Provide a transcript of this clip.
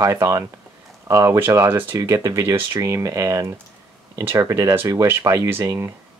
Python, which allows us to get the video stream and interpret it as we wish by using